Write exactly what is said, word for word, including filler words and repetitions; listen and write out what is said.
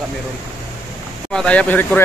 Meron. Mga tayo pa.